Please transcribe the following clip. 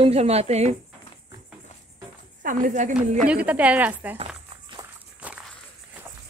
शर्माते हैं, सामने से आके मिल गया। देखो कितना प्यारा रास्ता है।